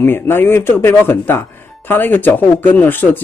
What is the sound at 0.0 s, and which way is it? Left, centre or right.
Speech, left.